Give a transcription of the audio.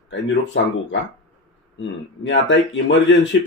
काही निरोप सांगू का? मी आता एक इमर्जन्सी.